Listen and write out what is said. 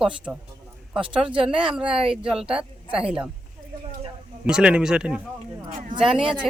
কষ্টর জন্যে আমরা এই জলটা চাইলাম। নিয়েছিলেন এই বিষয়টা নিয়ে? জানিয়েছে।